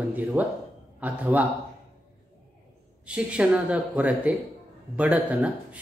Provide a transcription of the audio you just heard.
ಹೊಂದಿರುವ ಅಥವಾ ಶಿಕ್ಷಣದ ಕೊರತೆ, ಬಡತನ.